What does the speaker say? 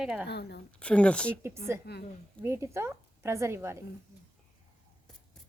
కదా. ఫింగర్స్. ఈ టిప్స్, వీటితో ప్రెజర్ ఇవ్వాలి.